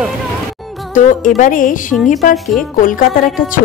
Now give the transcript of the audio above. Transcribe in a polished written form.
তো এবারে সিংহি পার্কে কলকাতার একটা